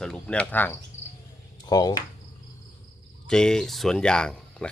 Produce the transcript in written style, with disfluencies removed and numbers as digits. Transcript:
สรุปแนวทาง ของ เจสวนยางนะ